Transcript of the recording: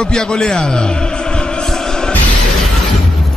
Propia goleada.